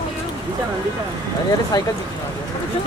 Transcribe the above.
अरे अरे, साइकिल पीछे।